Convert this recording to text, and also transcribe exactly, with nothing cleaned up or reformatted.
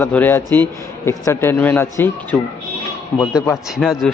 ধরে আছি, এক্সাইটেডমেন্ট আছি, কিছু বলতে পারছি না।